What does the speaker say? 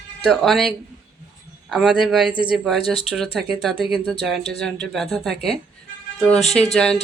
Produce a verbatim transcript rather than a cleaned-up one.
তো অনেক আমাদের বাড়িতে যে বয়োজ্যেষ্ঠরা থাকে তাদের কিন্তু জয়েন্টে জয়েন্টে ব্যথা থাকে। তো সেই জয়েন্ট।